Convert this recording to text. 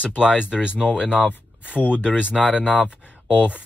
Supplies, there is no enough food, there is not enough of